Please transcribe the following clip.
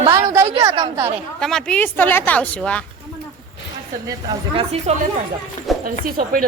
બાણું દઈ ગયો તમ તારે. તમારે પીવીસ તો લેતા આવશું. હા. લેતા આવજો, કા શીશો લેતા જાઓ અને શીશો પડ્યો.